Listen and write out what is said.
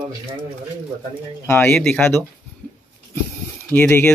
हाँ ये दिखा दो, ये देखिए।